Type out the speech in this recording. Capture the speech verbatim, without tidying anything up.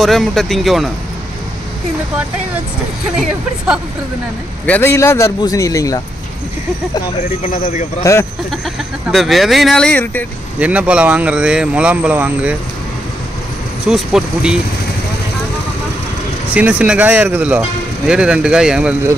ஒரே முட்டை திங்கணும். இந்த கொட்டையை வச்சுட்டு எப்படி சாப்பிடுறது? நான் விதையிலா தர்பூசணி இல்லைங்களா? நாம ரெடி பண்ணாத அதுக்கப்புறம் இந்த விதையினாலே இரிட்டேட். என்ன பழம் வாங்குறது? முலாம்பழம் வாங்கு, ஜூஸ் போட்டு குடி. சின்ன சின்ன காயாக இருக்குதுல்ல, ஏடு ரெண்டு காய்.